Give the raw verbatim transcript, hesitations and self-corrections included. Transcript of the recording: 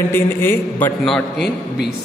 In A but not in B.